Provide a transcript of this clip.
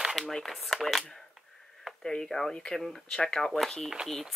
And like squid. There you go. You can check out what he eats.